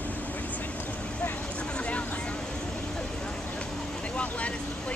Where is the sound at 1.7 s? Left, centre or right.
Centre.